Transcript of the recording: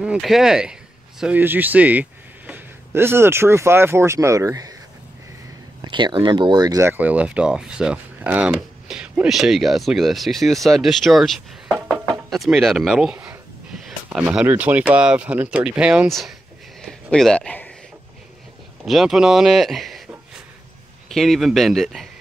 Okay, so as you see, this is a true 5-horse motor. I can't remember where exactly I left off, so I want to show you guys. Look at this. You see this side discharge? That's made out of metal. I'm 125, 130 pounds. Look at that. Jumping on it. Can't even bend it.